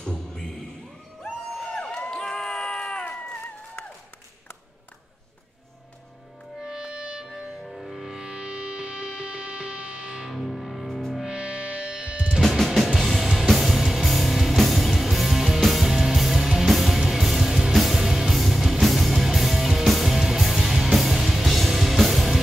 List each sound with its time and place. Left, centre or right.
0.0 s a sound: centre
1.8 s crowd: centre
6.6 s music: centre
7.6 s music: centre
8.1 s music: right
10.3 s music: centre
11.2 s music: right
12.4 s music: centre